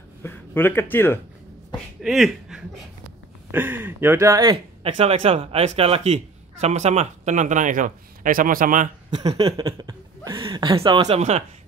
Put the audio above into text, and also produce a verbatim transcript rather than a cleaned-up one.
Hulk kecil. Ih. Ya udah, eh, Excel, Excel, ayo sekali lagi. Sama-sama, tenang, tenang Excel. Ayo sama-sama. Ayo sama-sama.